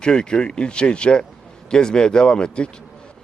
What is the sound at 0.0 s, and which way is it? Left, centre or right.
A man's voice, centre.